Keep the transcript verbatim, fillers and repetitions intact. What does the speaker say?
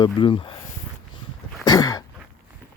Блін.